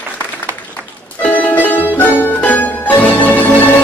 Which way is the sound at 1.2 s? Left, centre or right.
Centre.